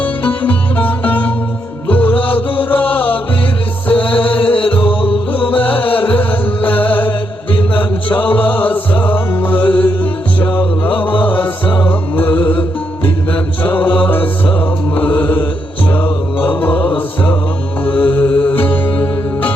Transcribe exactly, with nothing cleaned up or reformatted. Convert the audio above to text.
Dura dura bir sel oldum erenler. Bilmem çalasam mı, çağlamasam mı? Bilmem çalasam mı, çağlamasam mı?